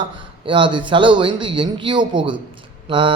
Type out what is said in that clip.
அது செலவு வந்து எங்கேயோ போகுது. நான்.